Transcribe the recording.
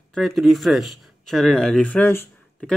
Try to refresh. Cara nak refresh, tekan.